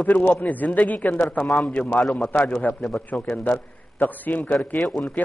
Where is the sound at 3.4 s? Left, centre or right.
Left.